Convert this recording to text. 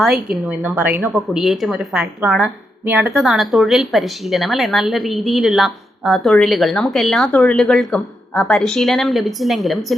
സഹായിക്കുന്നു എന്നും പറയുന്നു. അപ്പോൾ കുടിയേറ്റം ഒരു ഫാക്ടറാണ്. ഇനി അടുത്തതാണ് തൊഴിൽ പരിശീലനം അല്ലേ? നല്ല രീതിയിലുള്ള തൊഴിലുകൾ. നമുക്ക് എല്ലാ തൊഴിലുകൾക്കും പരിശീലനം ലഭിച്ചില്ലെങ്കിലും ചില